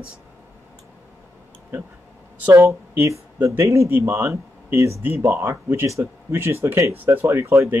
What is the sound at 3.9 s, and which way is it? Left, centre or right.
Speech, right.